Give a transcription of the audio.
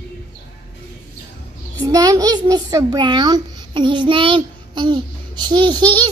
His name is Mr. Brown, and he is.